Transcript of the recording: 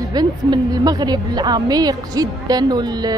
البنت من المغرب العميق جدا.